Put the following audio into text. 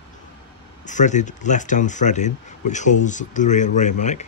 Threaded left-hand threading, which holds the rear mag.